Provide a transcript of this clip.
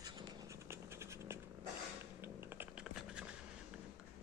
(no speech)